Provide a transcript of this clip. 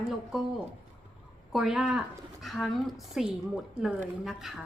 โลโก้ Goya ทั้ง 4 หมุดเลยนะคะ